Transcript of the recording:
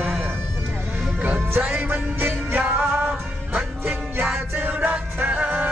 ก็ใจมันยินยอมมันยิ่งอยากจะรักเธอ